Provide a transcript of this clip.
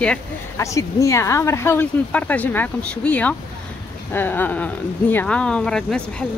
عرفتي الدنيا عامرة، حاولت ن partager معاكم شوية. الدنيا عامرة البنات بحال.